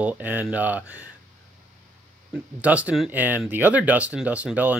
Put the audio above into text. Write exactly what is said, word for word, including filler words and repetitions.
And uh, Dustin and the other Dustin, Dustin Bell.